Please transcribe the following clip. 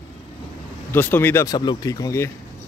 दोस्तों उम्मीद है आप सब लोग ठीक होंगे।